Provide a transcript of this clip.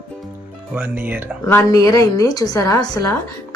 1 year. 1 year అయింది. చూసారా అసలు.